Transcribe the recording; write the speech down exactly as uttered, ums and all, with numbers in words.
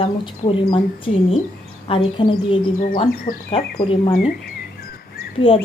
চামচ পরিমাণ চিনি, আর এখানে দিয়ে দিব one fourth cup পরিমাণে পেঁয়াজ।